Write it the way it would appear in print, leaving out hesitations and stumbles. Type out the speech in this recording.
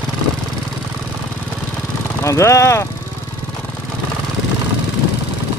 Monggo.